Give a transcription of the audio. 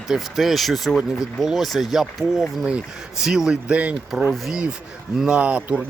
В те, що сьогодні відбулося. Я повний цілий день провів на турнірі.